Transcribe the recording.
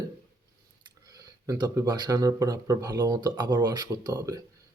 কিন্তু আপনি বাসায় আনার পর আপনার ভালো মতো আবার ওয়াশ করতে হবে।